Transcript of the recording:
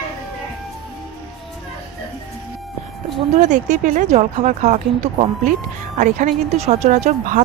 তো বন্ধুরা দেখতেই পেলে জলখাবার খাওয়া কিন্তু কমপ্লিট। আর এখানে কিন্তু সচরাচর ভাত।